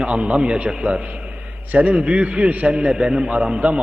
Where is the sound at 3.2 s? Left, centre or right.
Right.